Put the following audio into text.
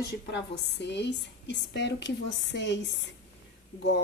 Hoje para vocês, espero que vocês gostem.